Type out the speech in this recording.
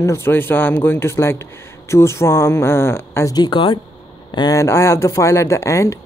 Storage, so I'm going to select choose from SD card, and I have the file at the end.